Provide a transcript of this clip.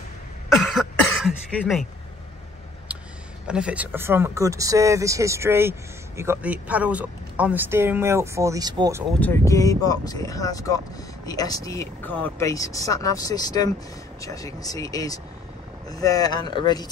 Excuse me. Benefits from good service history. You've got the paddles on the steering wheel for the Sports Auto gearbox. It has got the SD card based sat-nav system, which as you can see is there and ready.